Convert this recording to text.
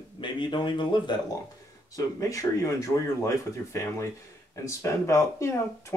Maybe you don't even live that long. So make sure you enjoy your life with your family and spend about, 20.